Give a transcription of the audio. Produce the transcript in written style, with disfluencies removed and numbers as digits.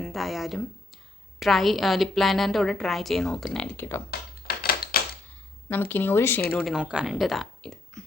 എന്തായാലും ലിപ് ലൈനറിന്റെ കൂടെ ട്രൈ ചെയ്ത് നോക്കുന്നതായിരിക്കും കേട്ടോ. നമുക്കിനി ഒരു ഷെയ്ഡ് കൂടി നോക്കാനുണ്ട്. ഇതാ ഇത്.